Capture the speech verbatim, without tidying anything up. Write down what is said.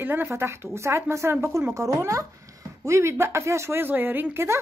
اللي أنا فتحته. وساعات مثلا باكل مكرونه وبيتبقى فيها شوية صغيرين كده.